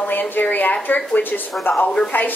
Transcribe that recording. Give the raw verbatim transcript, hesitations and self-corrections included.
Lynn Geriatric, which is for the older patients.